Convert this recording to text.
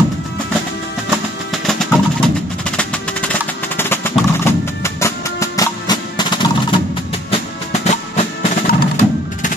(no speech)